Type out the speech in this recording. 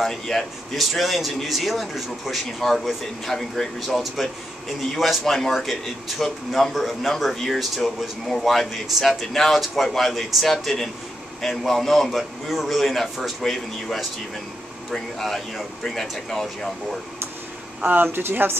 On it yet. The Australians and New Zealanders were pushing hard with it and having great results, but in the U.S. wine market, it took a number of years till it was more widely accepted. Now it's quite widely accepted and well known, but we were really in that first wave in the U.S. to even bring that technology on board. Did you have